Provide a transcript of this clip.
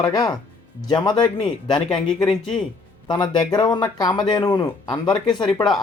కోరగా జమదగ్ని దానికి అంగీకరించి తన దగ్గర ఉన్న కామధేనువును అందరికీ సరిపడా.